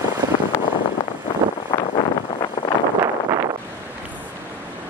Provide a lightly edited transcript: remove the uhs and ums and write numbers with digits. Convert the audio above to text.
(no speech)